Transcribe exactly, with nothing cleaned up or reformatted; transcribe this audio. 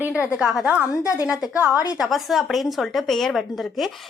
அப்படின்றதுக்காக தான் அந்த தினத்துக்கு ஆடி தபசு அப்படின்னு சொல்லிட்டு பெயர் வந்திருக்கு.